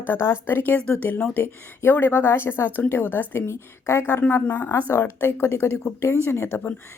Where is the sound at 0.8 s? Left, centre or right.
Centre.